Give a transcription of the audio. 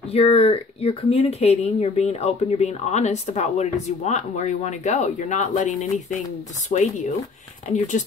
You're communicating, you're being open, you're being honest about what it is you want and where you want to go. You're not letting anything dissuade you, and you're just